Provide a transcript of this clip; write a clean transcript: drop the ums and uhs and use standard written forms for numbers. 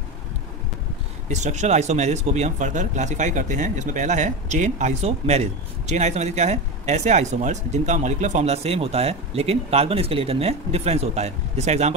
Structural isomerism को भी हम फर्दर क्लासीफाई करते हैं, जिसमें पहला है chain isomerism. Chain isomerism क्या है? ऐसे आइसोमर्स जिनका molecular formula same होता है लेकिन कार्बन स्केलेटन में डिफरेंस होता है, जिसका एग्जांपल।